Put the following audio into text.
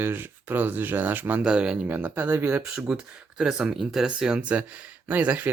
Wprost, że nasz Mandalorianin miał naprawdę wiele przygód, które są interesujące. No i za chwilę.